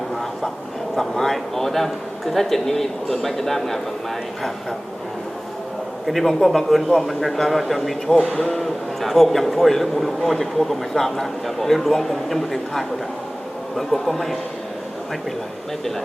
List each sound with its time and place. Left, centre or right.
1.1 s speech: centre
6.1 s a man's voice: centre
8.2 s speech: centre
8.4 s a man's voice: centre